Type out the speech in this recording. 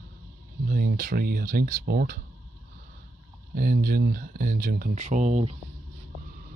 9.3, I think, sport. Engine control.